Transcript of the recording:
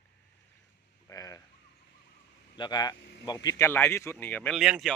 แล้วก็หม่องผิดกันหลายที่สุดนี่ก็แม่นเรื่องเที่ยว